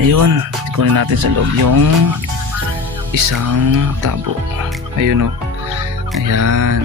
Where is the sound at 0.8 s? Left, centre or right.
Right.